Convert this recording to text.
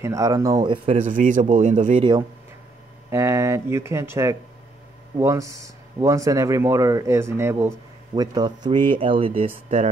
I don't know if it is visible in the video, and you can check once and every motor is enabled with the three LEDs that